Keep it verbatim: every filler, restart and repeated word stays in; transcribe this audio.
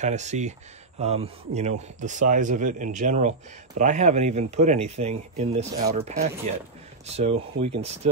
Kind of see, um, you know, the size of it in general, but I haven't even put anything in this outer pack yet. So we can still